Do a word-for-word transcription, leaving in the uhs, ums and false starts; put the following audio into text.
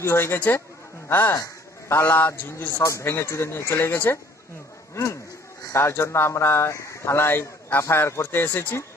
হয়ে গেছে, হ্যাঁ, তালা ঝিঞ্জির সব ভেঙে চুরে নিয়ে চলে গেছে। হুম, তার জন্য আমরা থানায় এফআইআর করতে এসেছি।